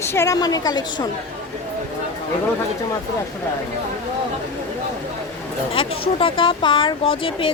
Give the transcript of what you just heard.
সেরা মানের কালেকশন। এগুলো থাকছে মাত্র 100 টাকা। 100 টাকা পার গজে পেয়ে।